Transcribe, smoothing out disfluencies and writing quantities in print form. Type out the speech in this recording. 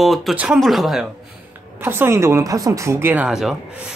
또 처음 불러봐요. 팝송인데 오늘 팝송 두 개나 하죠.